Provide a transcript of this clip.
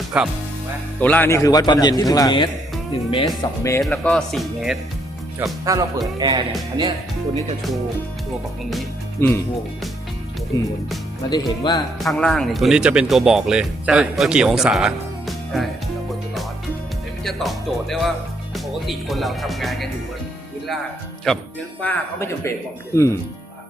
ครับ ถูกไหม ตัวล่างนี่คือวัดความเย็นข้างล่าง 1 เมตร 1 เมตร 2 เมตร แล้วก็ 4 เมตร ครับ ถ้าเราเปิดแอร์เนี่ย อันเนี้ยตัวนี้จะโชว์ตัวของตรงนี้ อืม โชว์ อืม มันจะเห็นว่าข้างล่างเนี่ย ตัวนี้จะเป็นตัวบอกเลย ใช่ ว่ากี่องศา ใช่ข้างบนจะร้อนเดี๋ยวมันจะตอบโจทย์ได้ว่าปกติคนเราทำงานกันอยู่บนพื้นล่าง ครับ เพราะฉะนั้นฝ้าเขาไม่จำเป็นความเย็น อืม